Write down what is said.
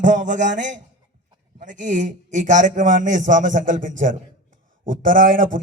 అవ్వగానే మనకి ఈ కార్యక్రమాన్ని స్వామి సంకల్పించారు. ఉత్తరాయణ.